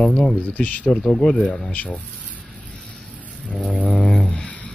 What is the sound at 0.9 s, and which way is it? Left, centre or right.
Speech, centre.